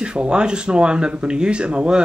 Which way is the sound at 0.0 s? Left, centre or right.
Right.